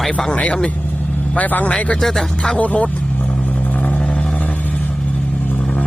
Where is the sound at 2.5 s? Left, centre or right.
Left.